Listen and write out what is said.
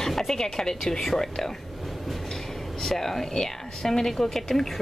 I think I cut it too short though. So yeah, so I'm gonna go get them